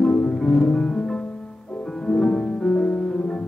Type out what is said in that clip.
(no speech)